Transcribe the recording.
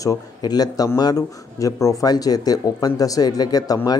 એટલે તમારું જે પ્રોફાઇલ છે તે ઓપન થશે, એટલે કે તમારી.